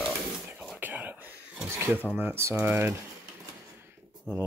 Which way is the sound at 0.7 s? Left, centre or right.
Right.